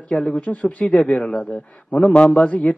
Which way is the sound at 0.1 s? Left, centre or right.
Left.